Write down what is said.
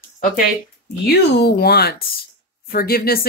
Okay? You want forgiveness.